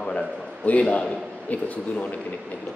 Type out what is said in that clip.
වඩන්න. ඔය වෙලාවේ ඒක සුදු නොවන කෙනෙක් නැගිටලා.